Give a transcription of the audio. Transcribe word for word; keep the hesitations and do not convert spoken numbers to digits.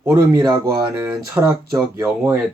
옳음이라고 하는 철학적 용어에.